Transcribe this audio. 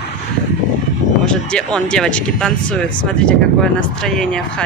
Может, где он, девочки, танцуют. Смотрите, какое настроение в